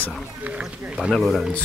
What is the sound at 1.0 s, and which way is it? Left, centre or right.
Speech, centre.